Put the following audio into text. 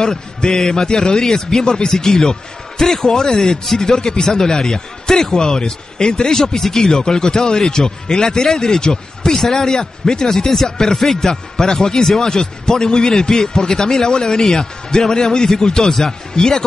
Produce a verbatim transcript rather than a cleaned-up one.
De Matías Rodríguez, bien por Pisiquilo. Tres jugadores de City Torque pisando el área. Tres jugadores. Entre ellos Pisiquilo con el costado derecho. El lateral derecho. Pisa el área, mete una asistencia perfecta para Joaquín Ceballos. Pone muy bien el pie porque también la bola venía de una manera muy dificultosa. Y era